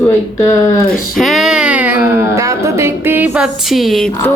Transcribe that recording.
একটা হ্যাঁ, তা তো দেখতেই পাচ্ছি। তো।